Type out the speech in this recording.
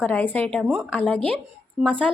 Rice item, అలాగే మసాలా.